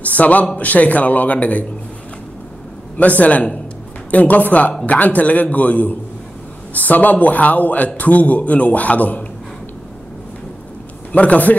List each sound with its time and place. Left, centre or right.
0.0 s a man's voice: left
3.0 s a man's voice: left
11.1 s a man's voice: left